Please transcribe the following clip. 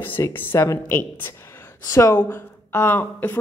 6, 7, 8. So if we're